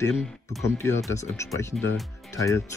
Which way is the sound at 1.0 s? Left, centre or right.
Centre.